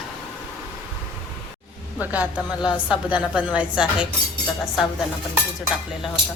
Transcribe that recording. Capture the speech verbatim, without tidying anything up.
बघा, आता मला साबुदाणा बनवायचा आहे. बघा, साबुदाणा पण भिजू टाकलेला होता.